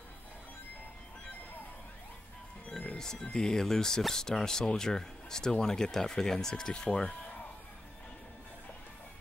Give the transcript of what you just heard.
There's the elusive Star Soldier. Still want to get that for the N64.